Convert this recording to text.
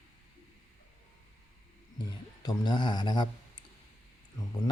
นี่ชมเนื้อหานะครับ หลวงปู่